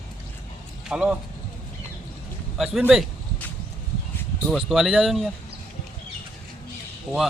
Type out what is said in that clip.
Hello અશ્વિનભાઈ, પેલું વસ્તુ આલી જાજો ને યાર. હોવા.